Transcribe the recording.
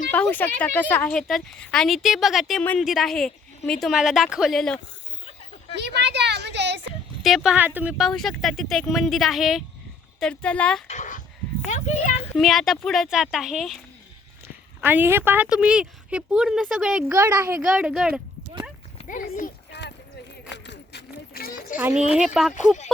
पाहू शकता कसं आहे तर. आणि ते बघा, ते मंदिर आहे मी तुम्हाला दाखवलेलं. ही माझ्या म्हणजे ते पहा, तुम्ही पाहू शकता, तिथे एक मंदिर आहे. तर चला, मी आता पुढे जात आहे. आणि हे पहा तुम्ही, हे पूर्ण सगळे गड आहे, गड गड. आणि हे पहा खूप.